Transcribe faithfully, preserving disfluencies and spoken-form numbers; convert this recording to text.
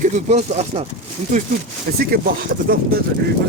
Тут просто аж на. Ну то есть тут настільки багато, там даже.